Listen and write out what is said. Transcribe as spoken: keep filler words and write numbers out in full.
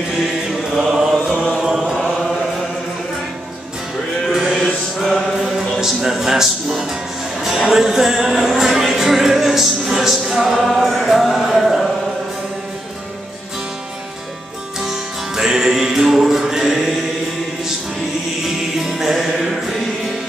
Of a white Christmas. Isn't that masculine? With every Christmas card I write, may your days be merry.